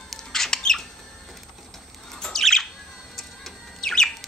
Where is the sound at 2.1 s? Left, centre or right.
Centre.